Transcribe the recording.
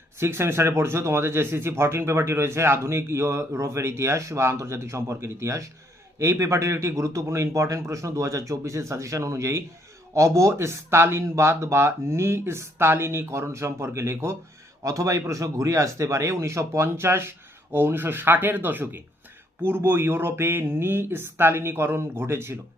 Six সেমিস্টারে পড়ছো, তোমাদের যে CC 14 পেপারটি রয়েছে, আধুনিক ইউরোপের ইতিহাস বা আন্তর্জাতিক সম্পর্কের ইতিহাস, এই পেপারটির একটি গুরুত্বপূর্ণ ইম্পর্টেন্ট প্রশ্ন 2024-এর সাজেশন অনুযায়ী অবস্তালিনবাদ বা নিস্তালিনীকরণ সম্পর্কে লেখো, অথবা এই প্রশ্ন ঘুরিয়ে আসতে পারে। 1950 ও 1960-এর দশকে পূর্ব ইউরোপে নিস্তালিনীকরণ ঘটেছিল।